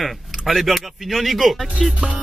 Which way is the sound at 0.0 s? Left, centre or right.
Centre.